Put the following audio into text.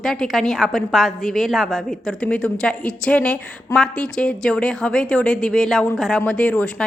त्या ठिकाणी आपण 5 दिवे लावावे. तर तुम्ही तुमच्या इच्छेने मातीचे जेवढे हवे तेवढे दिवे लावून घरामध्ये रोषणाई.